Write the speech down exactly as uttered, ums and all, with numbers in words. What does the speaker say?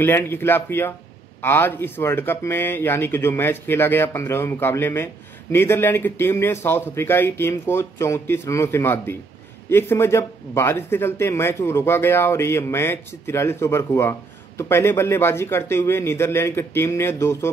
England के खिलाफ किया। आज इस वर्ल्ड कप में यानी कि जो मैच खेला गया पंद्रहवें मुकाबले में नीदरलैंड की टीम ने साउथ अफ्रीका की टीम को चौंतीस रनों से मात दी। एक समय जब बारिश के चलते मैच को रोका गया और ये मैच तिरालीस ओवर हुआ तो पहले बल्लेबाजी करते हुए नीदरलैंड की टीम ने दो सौ।